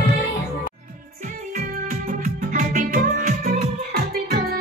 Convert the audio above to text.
To you. Happy birthday, happy birthday.